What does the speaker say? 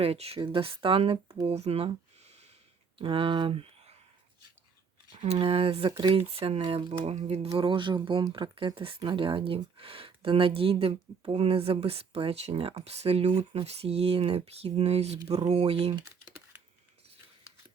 Речі, достане повна, закриється небо від ворожих бомб, ракет і снарядів, да надійде повне забезпечення абсолютно всієї необхідної зброї.